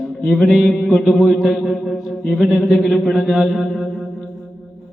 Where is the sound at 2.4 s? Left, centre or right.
Left.